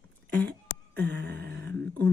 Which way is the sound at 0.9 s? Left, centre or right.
Right.